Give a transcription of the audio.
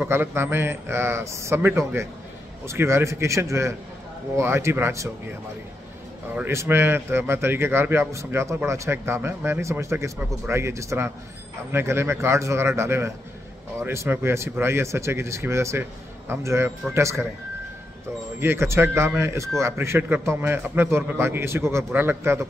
वकालतनामे submit होंगे, उसकी verification जो है वो IT branch से होगी हमारी। और इसमें मैं तरीक़ेकार भी आपको समझाता हूँ, बड़ा अच्छा इकदाम है। मैं नहीं समझता कि इसमें कोई बुराई है। जिस तरह हमने गले में कार्ड्स वगैरह डाले हुए हैं और इसमें कोई ऐसी बुराई है सच है कि जिसकी वजह से हम जो है प्रोटेस्ट करें, तो ये एक अच्छा इकदाम है, इसको अप्रिशिएट करता हूँ मैं अपने तौर पे। बाकी किसी को अगर बुरा लगता है तो।